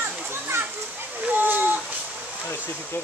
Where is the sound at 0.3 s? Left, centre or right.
Right.